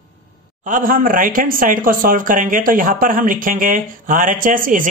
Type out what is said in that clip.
अब हम right hand side को सॉल्व करेंगे तो यहाँ पर हम लिखेंगे RHS is